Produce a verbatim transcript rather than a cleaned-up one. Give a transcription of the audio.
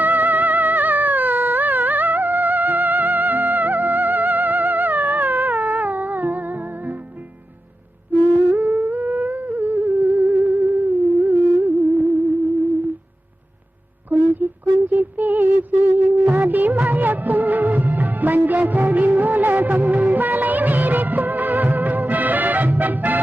கொஞ்சி கொஞ்சி பேசி மதிமயக்கும் வஞ்சகரின் உலகம் வலை விரிக்கும்.